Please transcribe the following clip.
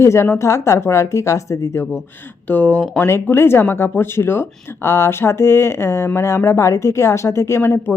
ভেজানো থাক, তারপর আর কি কাচতে দিয়ে দেবো। তো অনেকগুলোই জামা কাপড় ছিল, আর সাথে মানে আমরা বাড়ি থেকে আসা থেকে মানে।